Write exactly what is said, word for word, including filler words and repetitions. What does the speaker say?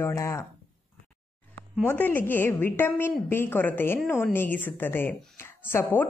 ಮೊದಲಿಗೆ vitamin B ಕೊರತೆಯನ್ನು ನೀಗಿಸುತ್ತದೆ. ಸಪೋಟ.